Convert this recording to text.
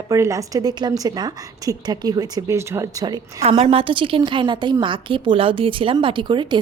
তারপরে লাস্টে দেখলাম যে না, ঠিকঠাকই হয়েছে, বেশ ঝরঝরে। আমার মা তো চিকেন খায় না, তাই মাকে পোলাও দিয়েছিলাম বাটি করে।